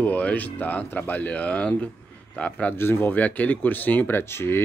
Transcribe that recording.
Hoje, tá? Trabalhando, tá? Para desenvolver aquele cursinho para ti.